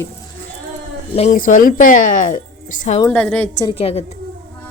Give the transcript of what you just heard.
ನನಗೆ ಸ್ವಲ್ಪ ಸೌಂಡ್ ಆದರೆ ಎಚ್ಚರಿಕೆ ಆಗುತ್ತೆ.